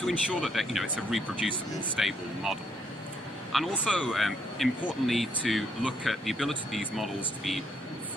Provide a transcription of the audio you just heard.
To ensure that it's a reproducible, stable model. And also, importantly, to look at the ability of these models to be